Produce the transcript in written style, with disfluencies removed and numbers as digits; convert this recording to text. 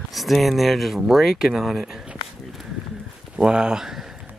Stand there just raking on it. Wow.